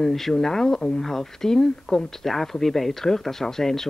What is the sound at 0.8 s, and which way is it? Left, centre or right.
Speech, left.